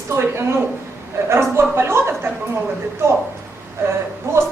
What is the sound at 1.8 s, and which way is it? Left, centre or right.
A woman's voice, right.